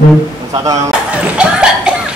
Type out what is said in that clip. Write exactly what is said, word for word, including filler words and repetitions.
साधारण.